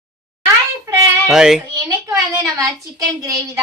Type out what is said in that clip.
Hi friends. Hi. இன்னைக்கு வந்து நம்ம சிக்கன் கிரேவி.